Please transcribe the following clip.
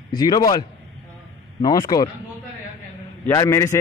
0 ball 9 score यार मेरे से।